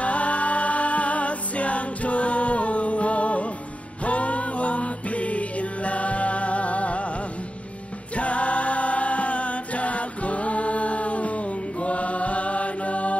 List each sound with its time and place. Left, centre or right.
0.0 s music: left
8.2 s music: left